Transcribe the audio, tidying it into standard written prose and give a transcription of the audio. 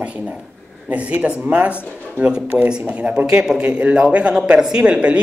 Imaginar. Necesitas más de lo que puedes imaginar. ¿Por qué? Porque la oveja no percibe el peligro.